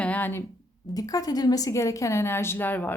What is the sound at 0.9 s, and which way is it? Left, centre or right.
A woman's voice, left.